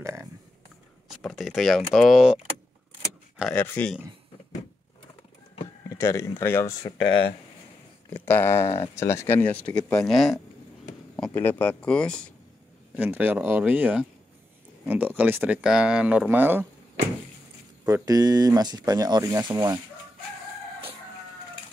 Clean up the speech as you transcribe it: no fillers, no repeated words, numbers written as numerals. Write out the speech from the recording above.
Seperti itu ya untuk HRV. Ini dari interior sudah kita jelaskan ya sedikit banyak. Mobilnya bagus, interior ori ya. Untuk kelistrikan normal, bodi masih banyak orinya semua.